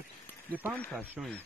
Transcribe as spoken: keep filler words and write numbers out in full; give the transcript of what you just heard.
The palms are showing.